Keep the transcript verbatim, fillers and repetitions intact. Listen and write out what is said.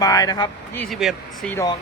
บายนะครับ ยี่สิบเอ็ด สี่ดอก